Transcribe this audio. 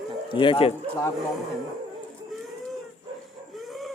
เฮียเกต ตากูมองไม่เห็น